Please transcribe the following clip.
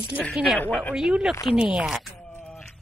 Looking at what were you looking at?